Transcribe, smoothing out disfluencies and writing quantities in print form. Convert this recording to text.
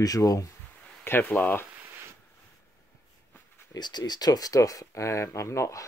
Usual Kevlar. It's tough stuff. I'm not.